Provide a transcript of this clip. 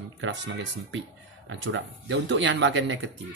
Graf semakin sempit dan curam. Dan untuk yang bahagian negatif,